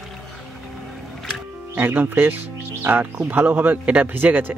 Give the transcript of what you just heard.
একদম ফ্রেশ আর খুব ভালোভাবে এটা ভিজে গেছে।